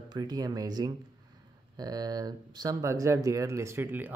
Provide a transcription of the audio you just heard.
Pretty amazing. Some bugs are there listed.